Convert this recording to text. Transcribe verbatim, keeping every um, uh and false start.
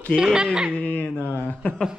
Que, menina?